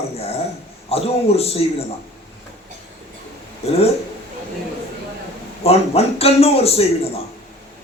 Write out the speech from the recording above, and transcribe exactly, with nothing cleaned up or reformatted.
பாருங்க, அதுவும் ஒரு செய்வினை தான். என்னது? வன் வன்கண்ணும் ஒரு செய்வினை தான்.